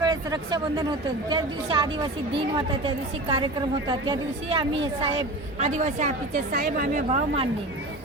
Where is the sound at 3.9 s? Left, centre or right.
Centre.